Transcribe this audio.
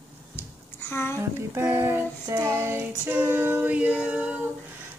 Happy birthday to you.